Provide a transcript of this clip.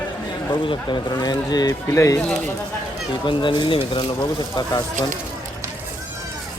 बघू शकता मित्रांनो, यांची पिलई ही पण जनलेली मित्रांनो. बघू शकता कास पण.